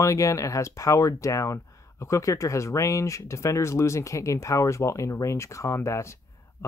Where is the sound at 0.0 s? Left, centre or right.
Left.